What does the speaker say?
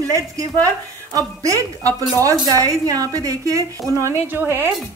Let's give her a big applause guys. यहाँ पे देखिए उन्होंने जो है